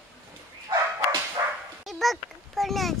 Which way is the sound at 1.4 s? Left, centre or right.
Right.